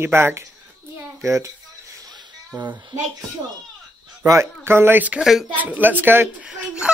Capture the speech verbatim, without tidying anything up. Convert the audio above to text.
Your bag. Yeah. Good. Uh, Make sure. Right, come on, lace coat. Let's go.